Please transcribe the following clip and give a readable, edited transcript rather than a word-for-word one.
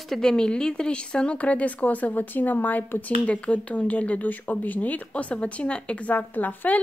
De mililitri și să nu credeți că o să vă țină mai puțin decât un gel de duș obișnuit, o să vă țină exact la fel.